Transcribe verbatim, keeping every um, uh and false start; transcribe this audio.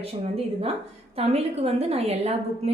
வந்து இதுதான். தமிழுக்கு வந்து நான் எல்லா புக்குமே.